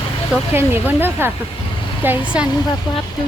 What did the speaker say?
ตกแค่นี้ก่อนเด้อค่ะ ใจสั่นวับวับอยู่